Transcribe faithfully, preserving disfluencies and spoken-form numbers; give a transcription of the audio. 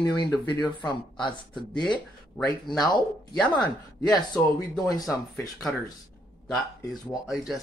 Continuing the video from us today, right now. Yeah, man. Yeah, so we doing some fish cutters. That is what I just